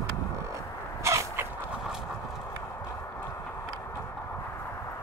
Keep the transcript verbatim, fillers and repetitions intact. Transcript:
(no speech)